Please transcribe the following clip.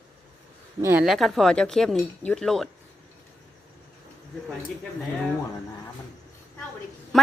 แม่นและคัดพอเจ้าเข้มนี่หยุดโลด จะไปกินเข้มแล้ว มันนัวแล้วนะมัน มัน